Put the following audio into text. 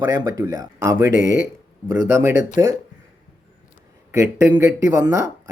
പറയാൻ പറ്റില്ല. അവിടെ വ്രതമെടുത്ത് കെട്ടും കെട്ടി വന്ന.